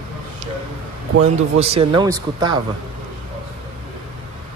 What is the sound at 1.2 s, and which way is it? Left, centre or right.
Speech, centre.